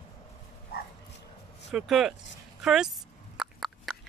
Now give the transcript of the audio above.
Curse.